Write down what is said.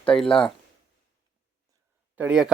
ಇಲ್ಲ. ತಡೆಯೋಕೆ.